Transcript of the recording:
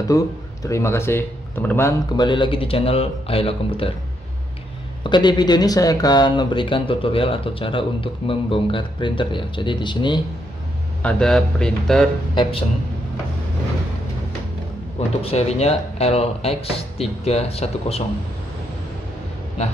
Terima kasih teman-teman, kembali lagi di channel Ayla Komputer. Oke, di video ini saya akan memberikan tutorial atau cara untuk membongkar printer ya. Jadi di sini ada printer Epson untuk serinya LX310. Nah,